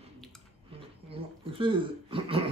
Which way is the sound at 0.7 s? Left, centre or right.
Centre.